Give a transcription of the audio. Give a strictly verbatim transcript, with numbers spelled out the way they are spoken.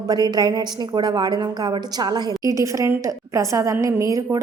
కొబ్బరి, dry nuts ని కూడా వాడినాం కాబట్టి చాలా హెల్తీ. ఈ డిఫరెంట్ ప్రసాదాన్ని మీరు కూడా.